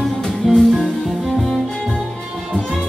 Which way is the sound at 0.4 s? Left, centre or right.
Centre.